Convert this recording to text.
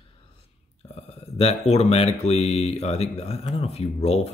That automatically, I think, I don't know if you roll for